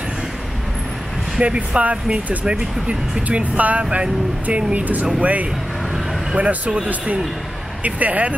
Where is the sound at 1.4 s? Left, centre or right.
Right.